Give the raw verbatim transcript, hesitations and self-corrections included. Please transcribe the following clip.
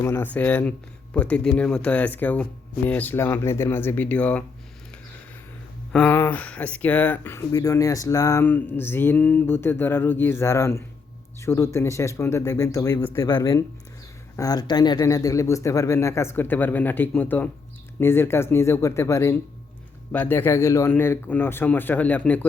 কেমন আছেন? প্রতিদিনের মতো আজকেও নিয়ে আসলাম আপনাদের মাঝে ভিডিও। আজকে ভিডিও নিয়ে আসলাম জিন ভূতে ধরা রুগী ঝাড়ন। শুরু থেকে শেষ পর্যন্ত দেখবেন, তবেই বুঝতে পারবেন। আর টাইনা টাইনা দেখলে বুঝতে পারবেন না, কাজ করতে পারবেন না ঠিক মতো। নিজের কাজ নিজেও করতে পারেন, বা দেখা গেল অন্যের কোনো সমস্যা হলে আপনি।